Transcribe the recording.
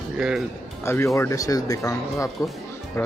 ये अभी और डिशेस दिखाऊंगा आपको।